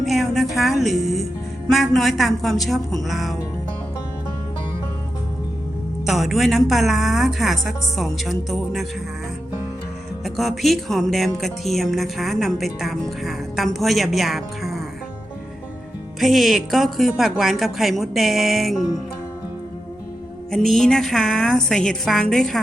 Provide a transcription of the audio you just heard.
ml นะคะ หรือมากน้อยตามความชอบของเรา ต่อด้วยน้ำปลาร้าค่ะสัก 2 ช้อนโต๊ะนะคะ แล้วก็พริกหอมแดงกระเทียมนะคะนำไปตำค่ะตำพอหยาบๆค่ะ พระเอกก็คือผักหวานกับไข่มดแดง อันนี้นะคะใส่เห็ดฟางด้วยค่ะ